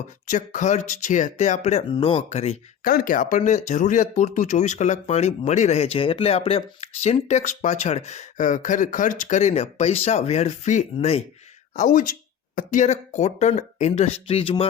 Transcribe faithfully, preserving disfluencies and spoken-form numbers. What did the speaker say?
જે ખર્ચ છે તે આપણે ન કરી, કારણ કે આપણને જરૂરિયાત પૂરતું ચોવીસ કલાક પાણી મળી રહે છે, એટલે આપણે સિન્ટેક્સ પાછળ ખર્ચ કરીને પૈસા વેડફી નહીં. આવું જ અત્યારે કોટન ઇન્ડસ્ટ્રીઝમાં.